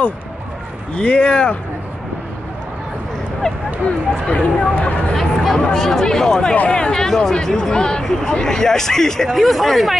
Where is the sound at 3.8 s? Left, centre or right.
Left.